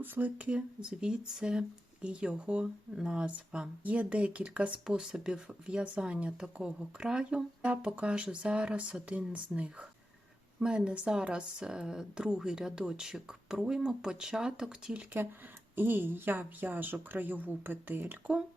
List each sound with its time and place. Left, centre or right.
0.0 s speech: right; by 14.9 s centre
15.2 s speech: right